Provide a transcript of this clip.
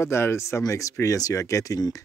What are some experience you are getting?